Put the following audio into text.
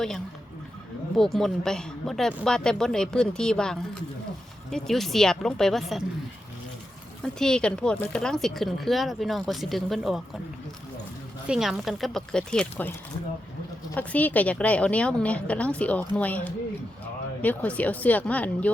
หยัง ปลูกหม่นไปบ่ได้ว่าแต่บ่ได้พื้นที่ว่าง ยายจิ๋วเสียบลงไปว่าซั่น มันถี่กันโพด มันกำลังสิขึ้นเครือแล้วพี่น้อง ข้อยสิดึงเพิ่นออกก่อน สิงำกันกับบักเขือเทศข่อย ผักชีก็อยากได้เอาแนวเบิ่งแหน่ กำลังสิออกหน่วย เดี๋ยวข่อยสิเอาเชือกมาอันโย